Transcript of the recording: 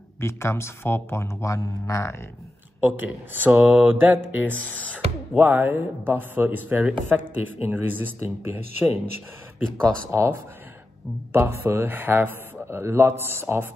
becomes 4.19. Okay, so that is why buffer is very effective in resisting pH change, because of buffer have lots of